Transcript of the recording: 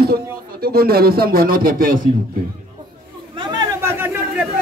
Biso nyonso tobondela losambo ya Notre Père, s'il vous plaît. Mama alobaka Notre.